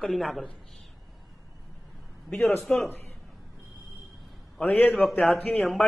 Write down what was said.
કરીને આગળ જઈશ, બીજો રસ્તો નથી. અને એ જ વખતે હાથીની અંબાડી.